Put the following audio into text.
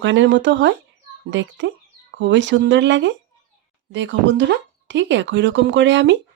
দোকানের মতো হয়, দেখতে খুবই সুন্দর লাগে। দেখো বন্ধুরা, ঠিক একই রকম করে আমি।